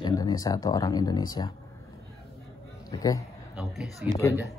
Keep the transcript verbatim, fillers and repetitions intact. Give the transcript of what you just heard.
Indonesia atau orang Indonesia. Oke. Oke, segitu Mungkin aja.